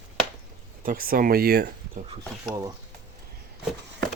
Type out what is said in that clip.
Так само є. Так, щось упало.